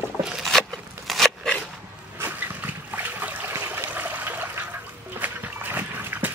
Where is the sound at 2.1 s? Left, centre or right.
Right.